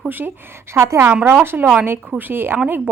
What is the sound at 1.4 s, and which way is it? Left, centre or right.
A woman's voice, right.